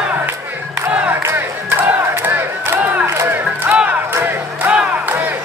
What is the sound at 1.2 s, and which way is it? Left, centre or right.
Crowd, right.